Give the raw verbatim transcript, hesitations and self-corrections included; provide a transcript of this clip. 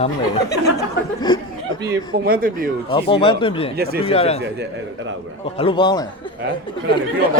မလဲ။ အပြင်ပုံမှန်သွင်ပြင်ကို အော်ပုံမှန်သွင်ပြင် Yes yes yes yes yes အဲ့အဲ့ဒါကို ဟယ်လိုပေါင်းလဲ။ ဟမ်ခဏလေးပြီးတော့။